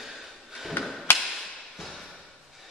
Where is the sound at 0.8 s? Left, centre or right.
Left.